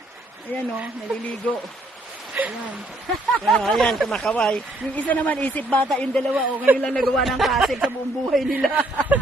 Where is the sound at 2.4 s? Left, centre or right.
Right.